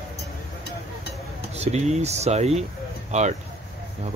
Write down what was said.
Shri Sai art. यहाँ।